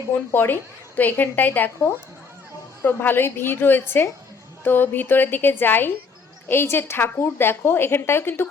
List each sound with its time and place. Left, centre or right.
0.3 s a woman's voice: left